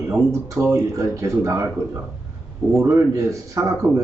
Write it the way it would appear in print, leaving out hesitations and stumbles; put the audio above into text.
0부터 1까지 계속 나갈 거죠. 그거를 이제 사각형.